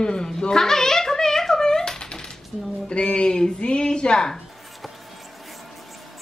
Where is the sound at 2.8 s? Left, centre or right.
Left.